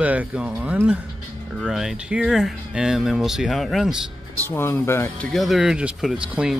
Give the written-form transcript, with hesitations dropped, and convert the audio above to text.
Back on right here, and then we'll see how it runs. This one back together, just put its clean